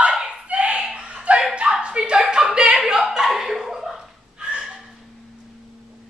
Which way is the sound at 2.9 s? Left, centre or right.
Centre.